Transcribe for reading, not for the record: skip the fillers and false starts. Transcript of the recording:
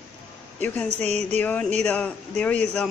You can see there is a